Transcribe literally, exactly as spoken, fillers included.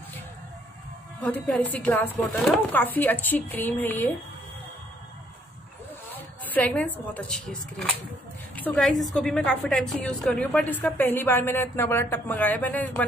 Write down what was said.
बहुत ही प्यारी सी glass bottle है और काफ़ी अच्छी क्रीम है ये। फ्रेगनेंस बहुत अच्छी है इस क्रीम की। सो गाइज इसको भी मैं काफ़ी टाइम से यूज़ कर रही हूँ, बट इसका पहली बार मैंने इतना बड़ा टब मंगाया। मैंने।